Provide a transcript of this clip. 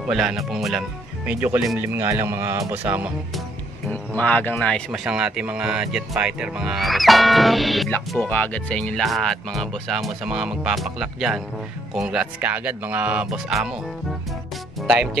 Wala na pong ulan. Medyo kulimlim nga lang mga boss amo. Maagang nais-mas ang ating mga jet fighter mga boss amo. Good luck po kaagad sa inyo lahat mga boss amo, sa mga magpapaklak dyan. Congrats kaagad mga boss amo. Time check.